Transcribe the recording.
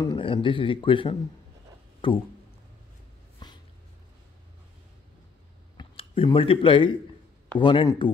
And this is equation 2. We multiply 1 and 2.